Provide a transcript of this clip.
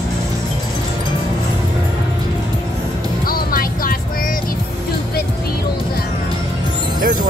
Oh my gosh, where are these stupid beetles at? There's one.